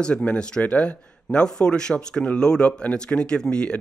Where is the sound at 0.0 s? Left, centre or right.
Centre.